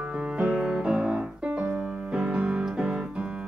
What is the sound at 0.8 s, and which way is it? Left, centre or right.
Piano, right.